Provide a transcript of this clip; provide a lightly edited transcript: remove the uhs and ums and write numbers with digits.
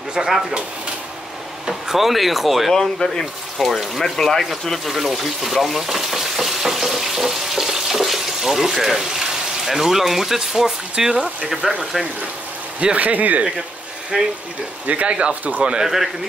Dus daar gaat hij dan. Gewoon erin gooien? Gewoon erin gooien. Met beleid natuurlijk, we willen ons niet verbranden. Hoppakee. En hoe lang moet het voor frituren? Ik heb werkelijk geen idee. Je hebt geen idee? Ik heb geen idee. Je kijkt af en toe gewoon even. Wij werken niet.